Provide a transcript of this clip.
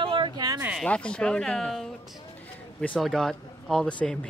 Organic. Laughing Crow Shout Organic. out. We still got all the same.